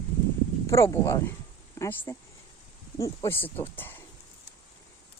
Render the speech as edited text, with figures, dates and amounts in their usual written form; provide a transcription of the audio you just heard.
Пробували. Бачите? Ось тут.